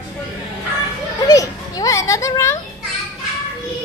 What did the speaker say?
Baby, you want another round?